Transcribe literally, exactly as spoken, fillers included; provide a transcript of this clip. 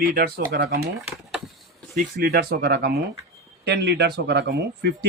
Litres ఒక రకము, six litres ఒక రకము, టెన్ లీటర్స్ ఒక రకము, ఫిఫ్టీన్.